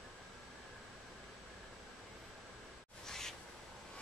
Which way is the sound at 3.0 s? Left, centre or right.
Centre.